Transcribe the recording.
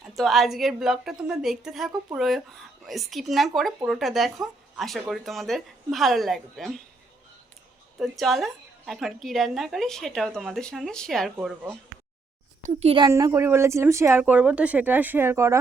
তো আজকের ব্লগটা তোমরা দেখতে থাকো, পুরো স্কিপ না করে পুরোটা দেখো, আশা করি তোমাদের ভালো লাগবে। তো চলো এখন কি রান্না করি সেটাও তোমাদের সঙ্গে শেয়ার করব। তো কী রান্না করি বলেছিলাম শেয়ার করব, তো সেটা শেয়ার করা।